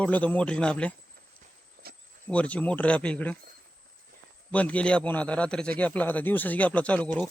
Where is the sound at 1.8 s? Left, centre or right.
Right.